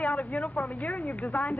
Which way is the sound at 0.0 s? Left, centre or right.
Left.